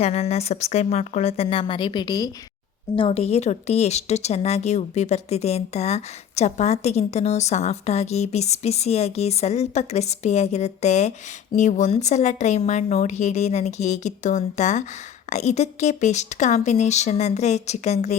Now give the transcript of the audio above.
ಚಾನಲ್ನ ಸಬ್ಸ್ಕ್ರೈಬ್ ಮಾಡ್ಕೊಳ್ಳೋದನ್ನು ಮರಿಬೇಡಿ. ನೋಡಿ, ರೊಟ್ಟಿ ಎಷ್ಟು ಚೆನ್ನಾಗಿ ಉಬ್ಬಿ ಬರ್ತಿದೆ ಅಂತ. ಚಪಾತಿಗಿಂತನೂ ಸಾಫ್ಟಾಗಿ, ಬಿಸಿ ಬಿಸಿಯಾಗಿ, ಸ್ವಲ್ಪ ಕ್ರಿಸ್ಪಿಯಾಗಿರುತ್ತೆ. ನೀವು ಒಂದು ಸಲ ಟ್ರೈ ಮಾಡಿ ನೋಡಿ ಹೇಳಿ ನನಗೆ ಹೇಗಿತ್ತು ಅಂತ. ಇದಕ್ಕೆ ಬೆಸ್ಟ್ ಕಾಂಬಿನೇಷನ್ ಅಂದರೆ ಚಿಕನ್ ಗ್ರೇವಿ.